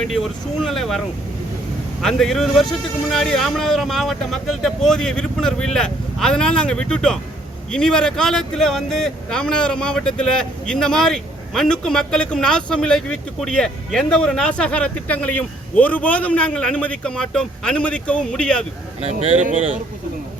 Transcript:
வேண்டிய ஒரு சூழ்நிலை வரும். அந்த 20 வருஷத்துக்கு முன்னாடி ராமநாதபுரம் மாவட்ட மக்கள்கிட்ட போதிய விழிப்புணர்வு இல்லை, அதனால் நாங்கள் விட்டுட்டோம். இனி வர காலத்தில் வந்து ராமநாதபுரம் மாவட்டத்தில் இந்த மாதிரி மண்ணுக்கும் மக்களுக்கும் நாசம் விளைவிக்கக்கூடிய எந்த ஒரு நாசகர திட்டங்களையும் ஒருபோதும் நாங்கள் அனுமதிக்க மாட்டோம், அனுமதிக்கவும் முடியாது. பேரு.